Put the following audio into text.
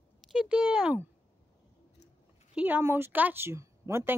Get down. He almost got you. One thing.